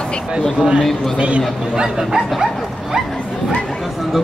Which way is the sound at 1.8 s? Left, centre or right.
Centre.